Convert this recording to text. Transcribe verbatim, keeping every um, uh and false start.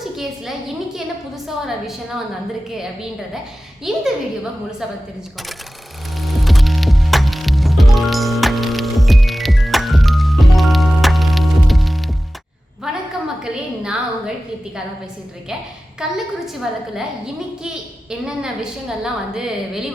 கேஸில் இன்னைக்கு என்ன புதுசாக ஒரு விஷயம்லாம் வந்து வந்திருக்கு அப்படின்றத இந்த வீடியோவை முழுசாக பார்த்து தெரிஞ்சுக்கோங்க. வணக்கம் மக்களே, நான் உங்கள் கீர்த்திகா தான் பேசிகிட்டு இருக்கேன். கள்ளக்குறிச்சி வழக்கில் இன்னைக்கு என்னென்ன விஷயங்கள்லாம் வந்து வெளி